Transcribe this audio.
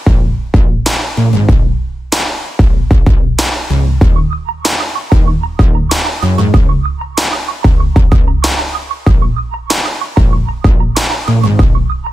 (no speech)